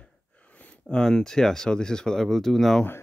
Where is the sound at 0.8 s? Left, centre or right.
Centre.